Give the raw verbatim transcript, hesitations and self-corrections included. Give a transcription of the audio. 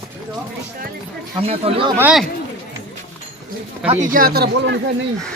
અમને તો લ્યો ભાઈ, થાકી ગયા અત્યારે, બોલવાનું છે નહીં.